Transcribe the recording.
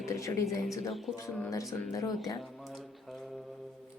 डिझाईनसुद्धा खूप सुंदर सुंदर होत्या.